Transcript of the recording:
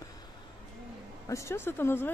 А сейчас это называется.